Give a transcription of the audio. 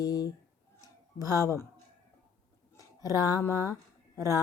భావం: రామ.